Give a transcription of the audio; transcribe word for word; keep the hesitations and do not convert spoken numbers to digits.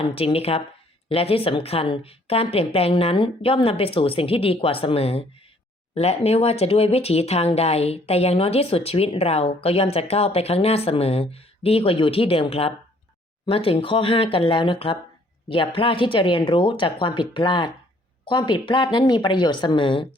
จริงไหมครับ และที่สำคัญการเปลี่ยนแปลงนั้นย่อมนำไปสู่สิ่งที่ดีกว่าเสมอ และไม่ว่าจะด้วยวิถีทางใด แต่อย่างน้อยที่สุดชีวิตเราก็ย่อมจะก้าวไปข้างหน้าเสมอ ดีกว่าอยู่ที่เดิมครับ มาถึงข้อ ห้า กันแล้วนะครับ อย่าพลาดที่จะเรียนรู้จากความผิดพลาด ความผิดพลาดนั้นมีประโยชน์เสมอ